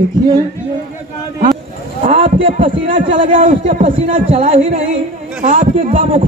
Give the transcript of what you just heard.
देखिए, आपके पसीना चला गया, उसके पसीना चला ही नहीं, आपके दम।